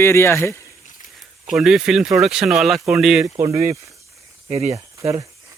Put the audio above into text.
Area आहे, कोंडवी film प्रोडक्शनवाला कोंडवी area. तर.